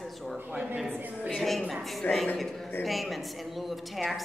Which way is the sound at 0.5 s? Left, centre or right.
Right.